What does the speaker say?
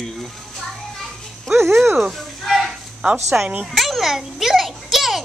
Woohoo! All shiny. I'm gonna do it again.